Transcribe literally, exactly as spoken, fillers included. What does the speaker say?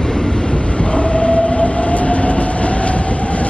(no speech)